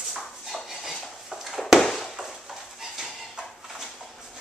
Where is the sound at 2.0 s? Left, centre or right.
Centre.